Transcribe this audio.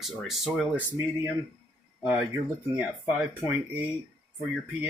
or a soilless medium, you're looking at 5.8 for your pH.